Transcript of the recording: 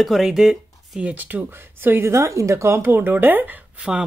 குறையுது CH2. So இதுதான் இந்த காம்பவுண்டோட ஃபார்ம்.